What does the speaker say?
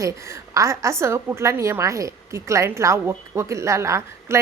असं कुठला नियम आहे की क्लायंटला वकिलाला.